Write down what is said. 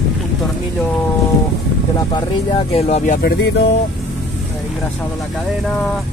Un tornillo de la parrilla que lo había perdido, he engrasado la cadena.